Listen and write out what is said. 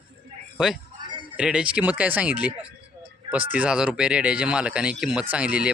होय, रेड्याची किंमत काय सांगितली? 35,000 रुपये रेड्याच्या मालकाने किंमत सांगितलेली आहे.